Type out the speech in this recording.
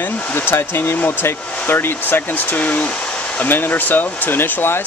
The titanium will take 30 seconds to a minute or so to initialize.